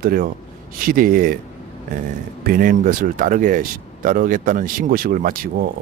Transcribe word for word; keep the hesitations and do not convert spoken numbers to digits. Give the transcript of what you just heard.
엎드려 희대에 변한 것을 따르게, 따르겠다는 신고식을 마치고.